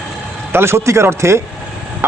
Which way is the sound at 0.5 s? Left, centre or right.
Right.